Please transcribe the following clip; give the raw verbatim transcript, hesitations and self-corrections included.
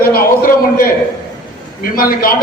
ఏదైనా అవసరం ఉంటే మిమ్మల్ని కాంటాక్ట్.